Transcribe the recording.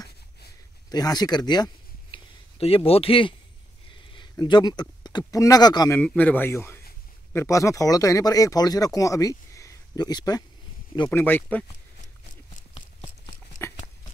तो यहाँ से कर दिया। तो ये बहुत ही जो पुण्य का काम है मेरे भाइयों। मेरे पास में फावड़ा तो है नहीं, पर एक फावड़े से रखूँगा अभी जो इस पर, जो अपनी बाइक पे।